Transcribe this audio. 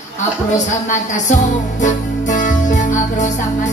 Apro Samantha so. Apro Samantha.